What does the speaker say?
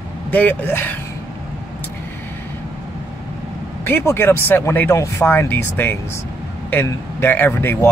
People get upset when they don't find these things in their everyday walk.